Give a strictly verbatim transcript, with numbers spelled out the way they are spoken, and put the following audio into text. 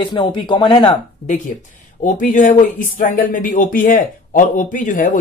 इसमें OP common है ना, देखिए ओपी जो है वो इस ट्रायंगल में भी ओपी है और ओपी जो है वो।